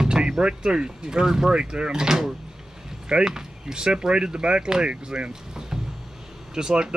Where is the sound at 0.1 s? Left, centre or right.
Right.